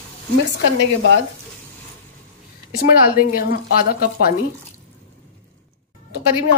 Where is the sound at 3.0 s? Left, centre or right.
Left.